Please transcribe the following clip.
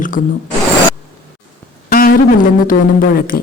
നിൽക്കുന്നു. ആരുമില്ലെന്ന് തോന്നുമ്പോഴൊക്കെ.